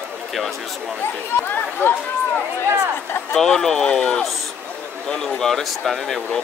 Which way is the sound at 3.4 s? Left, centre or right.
Centre.